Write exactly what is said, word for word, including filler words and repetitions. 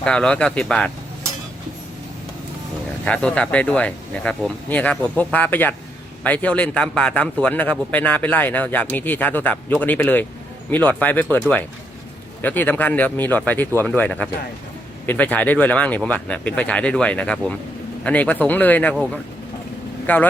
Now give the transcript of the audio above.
เก้าร้อยเก้าสิบ บาท นี่นะชาร์จโทรศัพท์ได้ด้วยนะครับผมนี่ครับผมพกพาประหยัดไปเที่ยวเล่นตามป่าตามสวนนะครับผมไปนาไปไร่นะอยากมีที่ชาร์จโทรศัพท์ยกอันนี้ไปเลย มีหลอดไฟไปเปิดด้วย เดี๋ยวที่สำคัญเดี๋ยวมีหลอดไฟที่ตัวมันด้วยนะครับเนี่ย ใช่ครับ เป็นไฟฉายได้ด้วยละมั้งนี่ผมว่านะเป็นไฟฉายได้ด้วยนะครับผมอเนกประสงค์เลยนะครับผม